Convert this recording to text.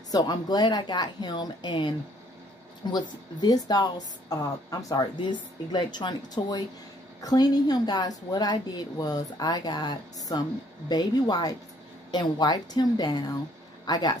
So I'm glad I got him. And with this doll's, this electronic toy, cleaning him, guys, what I did was I got some baby wipes and wiped him down. I got